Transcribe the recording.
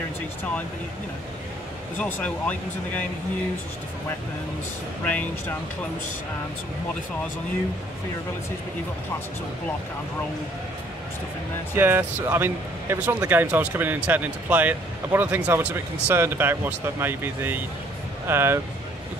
Each time, but you know, there's also items in the game you can use, there's different weapons, ranged and close, and sort of modifiers on you for your abilities, but you've got the classic sort of block and roll stuff in there. So. Yes, I mean, it was one of the games I was coming in intending to play it, and one of the things I was a bit concerned about was that maybe the